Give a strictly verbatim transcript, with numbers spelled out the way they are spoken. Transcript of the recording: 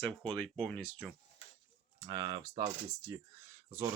Це входить повністю е, в сталкісті з.